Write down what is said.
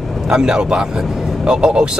I'm not Obama.